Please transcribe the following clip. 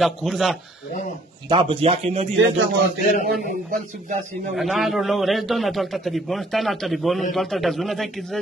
دا کور ده، دا بدیا کې نه دی. نه بل څوک داسې نه. نه، نو ورځ ده، نه دلته طالبان شته، نه طالبان دلته ډزونه ده. کې.